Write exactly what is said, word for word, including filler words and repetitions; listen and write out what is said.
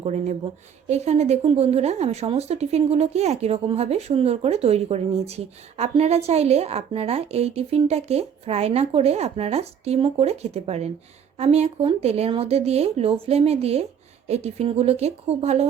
করে নেব। এখানে দেখুন বন্ধুরা, আমি সমস্ত টিফিনগুলোকে একই রকমভাবে সুন্দর করে তৈরি করে নিয়েছি। আপনারা চাইলে আপনারা এই টিফিনটাকে ফ্রাই না করে আপনারা স্টিমও করে খেতে পারেন। আমি এখন তেলের মধ্যে দিয়ে লো ফ্লেমে দিয়ে এই টিফিনগুলোকে খুব ভালো।